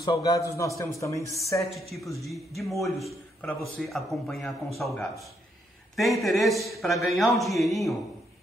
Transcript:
Salgados, nós temos também 7 tipos de molhos para você acompanhar com salgados. Tem interesse para ganhar um dinheirinho?